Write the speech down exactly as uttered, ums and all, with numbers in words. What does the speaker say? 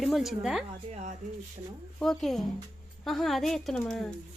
మొలిచిందా? అదే అదే ఇత్తనం. ఓకే, ఆహా, అదే ఎత్తునమా?